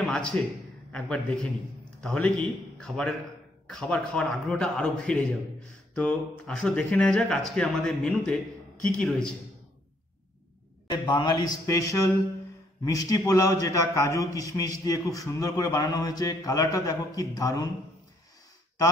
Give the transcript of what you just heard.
আছে একবার দেখে নিই, তাহলে কি খাবার খাওয়ার আগ্রহটা আরও বেড়ে যাবে। তো আসো দেখে নেওয়া যাক আজকে আমাদের মেনুতে কি কি রয়েছে। বাঙালি স্পেশাল মিষ্টি পোলাও, যেটা কাজু কিশমিশ দিয়ে খুব সুন্দর করে বানানো হয়েছে। কালারটা দেখো কি দারুণ।